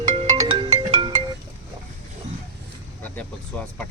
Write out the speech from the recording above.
प्राध्यापक सुहास पाटील.